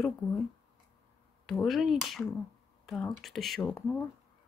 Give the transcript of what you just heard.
Другой. Тоже ничего. Так, что-то щелкнуло.